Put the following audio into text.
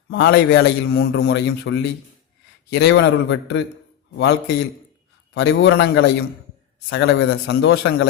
மாலை வேளையில் 3 முறையும் சொல்லி இறைவனருள் பெற்று வாழ்க்கையில் பரிபூரணங்களையும் சகலவித சந்தோஷங்களையும்.